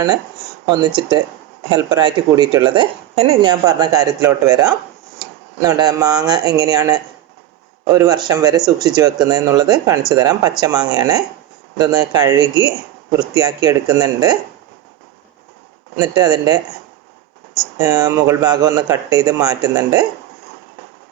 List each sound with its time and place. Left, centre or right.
0.7 s speech: centre
16.0 s speech: centre
17.7 s speech: centre